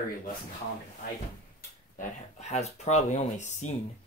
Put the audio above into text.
Very less common item that has probably only seen